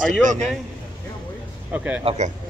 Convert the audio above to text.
Are you okay? Okay. Okay.